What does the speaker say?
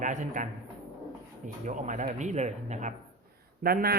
ได้เช่นกัน นี่ยกออกมาได้แบบนี้เลยนะครับ ด้านหน้า